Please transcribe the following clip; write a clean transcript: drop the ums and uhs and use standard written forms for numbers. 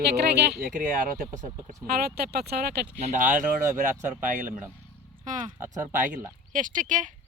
ಎಕರೆಗೆ? ಎಕರೆಗೆ 60-70 ಸಾವಿರ ರೂಪಾಯಿ ಖರ್ಚು ಮಾಡಿದೆ. 60-70 ಸಾವಿರ ಖರ್ಚು. ನಂದು ಆಲ್ ರೋಡ್ ಬೇರೆ 10,000 ರೂಪಾಯಿ ಆಗಿಲ್ಲ ಮೇಡಮ್. 10,000 ರೂಪಾಯಿ ಆಗಿಲ್ಲ. ಎಷ್ಟಕ್ಕೆ?